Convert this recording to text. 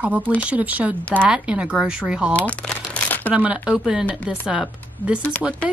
Probably should have showed that in a grocery haul, but I'm gonna open this up. This is what they